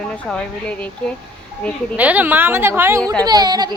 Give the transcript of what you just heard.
সবাই মিলে রেখে রেখে দিল। মা আমাদের ঘরে উঠবে।